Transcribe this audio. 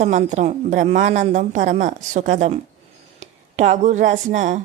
మంత్రం బ్రహ్మానందం పరమ సుఖదం. ఠాగూర్ రాసిన.